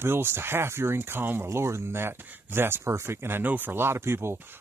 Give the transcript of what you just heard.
bills to half your income or lower than that, that's perfect. And I know for a lot of people,